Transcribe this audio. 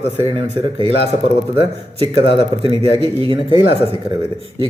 ಶ್ರೇಣಿ ಎನಿಸಿದರೆ ಕೈಲಾಸ ಪರ್ವತದ ಚಿಕ್ಕದಾದ ಪ್ರತಿನಿಧಿಯಾಗಿ ಈಗಿನ ಕೈಲಾಸ ಶಿಖರವಿದೆ. ಈ.